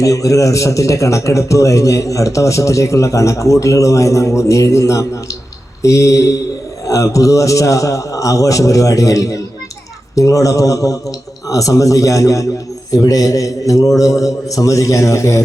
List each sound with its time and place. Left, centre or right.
0.0 s a man's voice: left